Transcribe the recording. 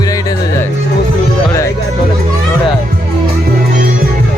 Copyright এসে যায়। সরে আয়, সরে আয়।